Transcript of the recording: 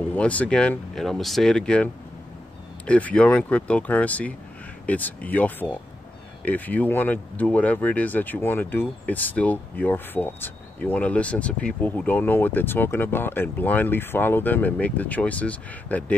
Once again, and I'm going to say it again, if you're in cryptocurrency, it's your fault. If you want to do whatever it is that you want to do, it's still your fault. You want to listen to people who don't know what they're talking about and blindly follow them and make the choices that they